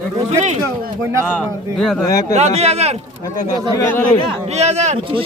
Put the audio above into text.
2000। 2000।